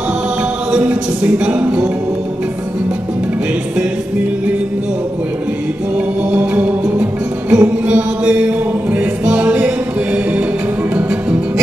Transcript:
De muchos encantos, este es mi lindo pueblito, cuna de hombres valientes.